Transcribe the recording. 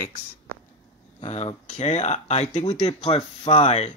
Okay, I think we did part 5.